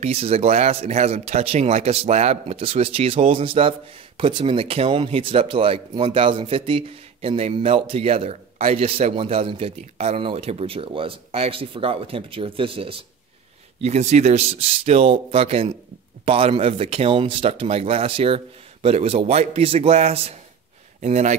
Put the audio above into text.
Pieces of glass and has them touching like a slab with the Swiss cheese holes and stuff, puts them in the kiln, heats it up to like 1050, and they melt together. I just said 1050. I don't know what temperature it was. I actually forgot what temperature this is. You can see there's still fucking bottom of the kiln stuck to my glass here, but it was a white piece of glass, and then I